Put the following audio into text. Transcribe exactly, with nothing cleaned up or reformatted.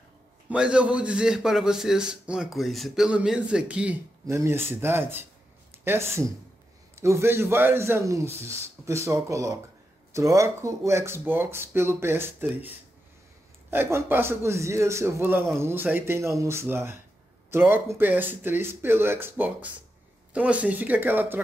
Mas eu vou dizer para vocês uma coisa, pelo menos aqui na minha cidade, é assim. Eu vejo vários anúncios, o pessoal coloca, troco o Xbox pelo P S três. Aí quando passa alguns dias, eu vou lá no anúncio, aí tem no anúncio lá, troco o P S três pelo Xbox. Então assim, fica aquela troca.